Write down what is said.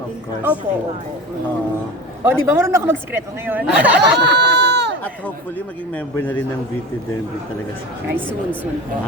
Of course. Opo. Oo. O, di ba marunong ako magsikreto ngayon? At hopefully, maging member na rin ng Beauty Derm talaga si Ay, soon, soon po.